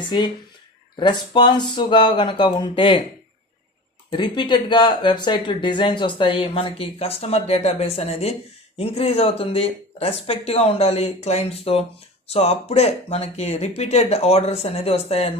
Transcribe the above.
రెస్పాన్స్గా కనుక ఉంటే రిపీటెడ్గా వెబ్సైట్లు డిజైన్స్ వస్తాయి, మనకి కస్టమర్ డేటాబేస్ అనేది ఇంక్రీజ్ అవుతుంది. రెస్పెక్ట్గా ఉండాలి క్లయింట్స్తో. సో అప్పుడే మనకి రిపీటెడ్ ఆర్డర్స్ అనేది వస్తాయి.